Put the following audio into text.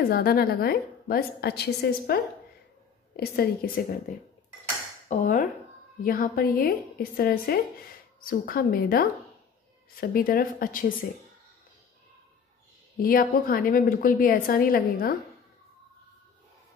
ज़्यादा ना लगाएं, बस अच्छे से इस पर इस तरीके से कर दें। और यहाँ पर ये इस तरह से सूखा मैदा सभी तरफ अच्छे से, ये आपको खाने में बिल्कुल भी ऐसा नहीं लगेगा।